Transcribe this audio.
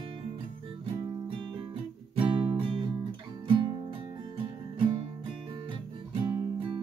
(no speech)